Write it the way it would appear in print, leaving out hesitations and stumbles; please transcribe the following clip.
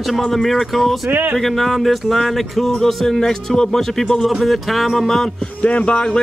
I'm on the miracles. Yeah. Drinking on this line of Kugel, sitting next to a bunch of people loving the time I'm on. Dan Bogley.